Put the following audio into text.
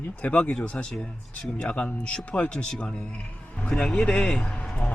대박이죠, 사실. 지금 야간 슈퍼 할증 시간에 그냥 1에.